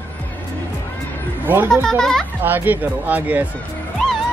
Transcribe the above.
गोल गोल करो, आगे करो, आगे ऐसे।